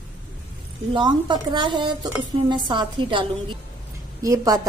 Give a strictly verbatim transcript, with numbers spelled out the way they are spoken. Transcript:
लौंग पक रहा है तो उसमें मैं साथ ही डालूंगी ये बादाम।